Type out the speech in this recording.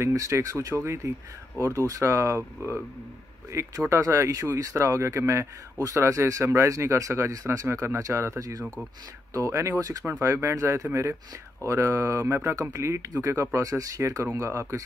Mistakes कुछ हो गई थी और दूसरा एक छोटा सा इशू इस तरह हो गया कि मैं उस तरह से समराइज़ नहीं कर सका जिस तरह से मैं करना चाह रहा था चीज़ों को। तो any how 6.5 bands आए थे मेरे और मैं अपना कंप्लीट यूके का प्रोसेस शेयर करूँगा आपके।